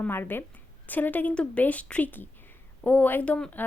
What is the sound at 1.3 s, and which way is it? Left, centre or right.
Speech, left.